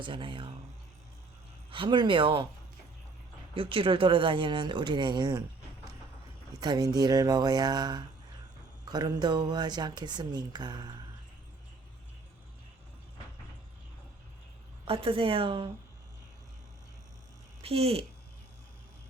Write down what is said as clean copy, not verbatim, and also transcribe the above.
거잖아요. 하물며 육지를 돌아다니는 우리네는 비타민 D를 먹어야 걸음도 우아하지 않겠습니까? 어떠세요? 피.